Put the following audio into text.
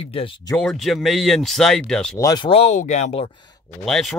Us. Georgia Million saved us. Let's roll, gambler. Let's